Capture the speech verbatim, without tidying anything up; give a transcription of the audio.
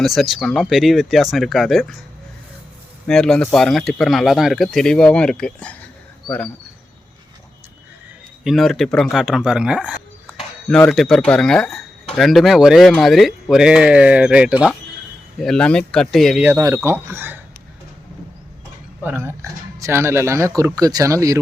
அனுசரித்து பண்ணலாம். பெரிய வித்தியாசம் இருக்காது. நேரில் வந்து பாருங்கள். டிப்பர் நல்லா தான் இருக்குது, தெளிவாகவும் இருக்குது பாருங்கள். இன்னொரு டிப்பரும் காட்டுறேன் பாருங்கள். இன்னொரு டிப்பர் பாருங்கள். ரெண்டுமே ஒரே மாதிரி ஒரே ரேட்டு தான். எல்லாமே கட்டு ஹெவியாக தான் இருக்கும் பாருங்கள். சேனல் எல்லாமே குறுக்கு சேனல் இரு.